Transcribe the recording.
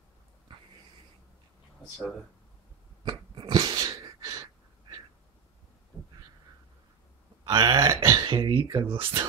А sada? И как застал.